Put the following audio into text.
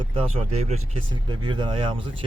Sonra debriyajı kesinlikle birden ayağımızı